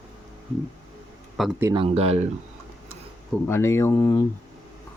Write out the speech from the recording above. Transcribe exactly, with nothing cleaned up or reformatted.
Pag tinanggal. Kung ano yung